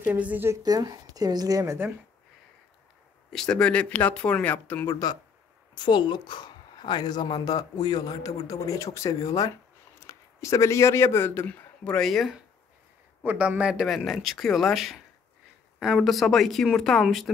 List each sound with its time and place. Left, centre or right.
0.0 s a woman's voice: right
0.6 s speech: right
3.3 s speech: centre
4.9 s speech: left
5.8 s a man's voice: left
11.4 s speech: centre
12.1 s speech: centre
13.2 s speech: right; by 17.3 s centre